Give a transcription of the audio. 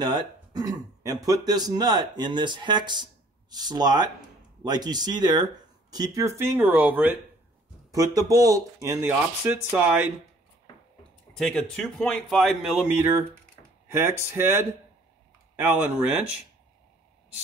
Nut and put this nut in this hex slot like you see there. Keep your finger over it. Put the bolt in the opposite side. Take a 2.5 millimeter hex head Allen wrench.